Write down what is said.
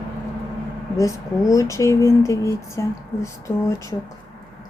Блискучий він, дивіться, листочок.